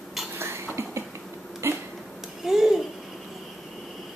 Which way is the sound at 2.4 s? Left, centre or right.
Centre.